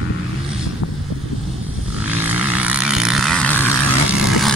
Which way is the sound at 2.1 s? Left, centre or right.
Centre.